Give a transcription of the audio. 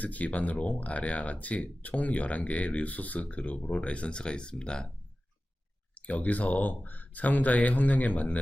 기반으로 아래와 같이 총 11개의 resource group으로 라이선스가 있습니다. 여기서 사용자의 환경에 맞는